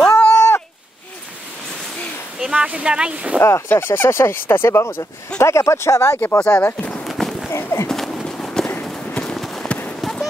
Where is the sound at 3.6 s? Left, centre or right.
Left.